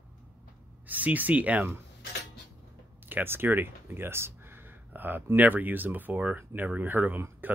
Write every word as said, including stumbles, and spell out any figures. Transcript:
C C M. Cat Security, I guess. Uh, never used them before, never even heard of them.